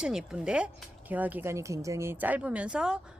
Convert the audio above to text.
이쁜데 개화 기간이 굉장히 짧으면서.